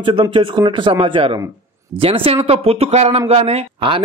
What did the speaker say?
సిద్ధం చేసుకున్నట్లు సమాచారం. జనసేనతో పొత్తు కారణంగానే ఆ